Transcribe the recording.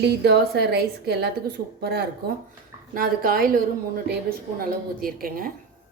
இட்லி, தோசை, ரைஸ்க்கு எல்லாத்துக்கும் சூப்பராக இருக்கும். நான் அதுக்கு ஆயில் ஒரு 3 டேபிள் ஸ்பூன் அளவு ஊற்றிருக்கேங்க.